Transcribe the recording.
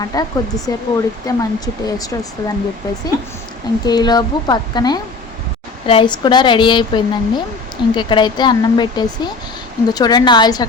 కొద్దిసేపు ఉడికితే మంచి టేస్ట్ వస్తుంది అని చెప్పేసి. ఇంక ఈలోపు పక్కనే రైస్ కూడా రెడీ అయిపోయిందండి. ఇంకెక్కడైతే అన్నం పెట్టేసి ఇంక చూడండి ఆయిల్.